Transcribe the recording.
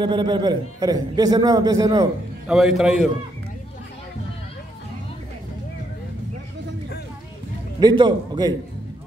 Espere, espere, espere, espere. Empiece de nuevo, empiece de nuevo. Estaba distraído. ¿Listo? Ok.